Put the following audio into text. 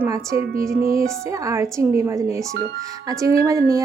মাছের বীজ নিয়ে এসছে আর চিংড়ি মাছ নিয়ে এসেছিলো। আর চিংড়ি মাছ নিয়ে